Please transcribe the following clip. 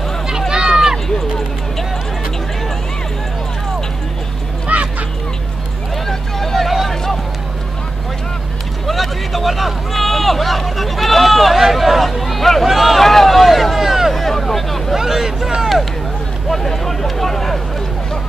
Guarda, Chinito, guarda.